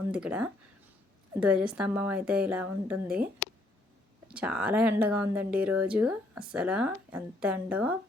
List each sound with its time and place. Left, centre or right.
0.1 s speech: centre